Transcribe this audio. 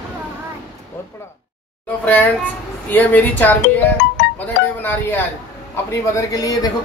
और पढ़ा। Hello friends, ये मेरी चार्वी है, मदर डे बना रही है आज अपनी मदर के लिए। देखो।